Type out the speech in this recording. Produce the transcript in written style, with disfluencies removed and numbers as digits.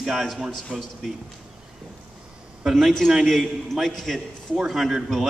Guys weren't supposed to beat. But in 1998, Mike hit 400 with